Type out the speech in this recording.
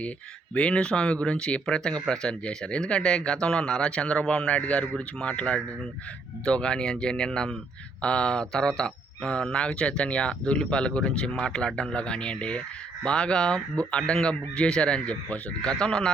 వేణుస్వామి గురించి విపరీతంగా ప్రచారం చేశారు. ఎందుకంటే గతంలో నారా చంద్రబాబు నాయుడు గారి గురించి మాట్లాడడంతో కానివ్వండి, నిన్న తర్వాత నాగ చైతన్య ధూళిపాల గురించి మాట్లాడడంలో కానివ్వండి, బాగా అడ్డంగా బుక్ చేశారని చెప్పుకోవచ్చు. గతంలో.